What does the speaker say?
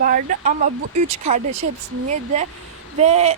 Vardı ama bu üç kardeş hepsini yedi ve